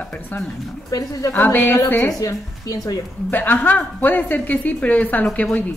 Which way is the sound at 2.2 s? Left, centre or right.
Left.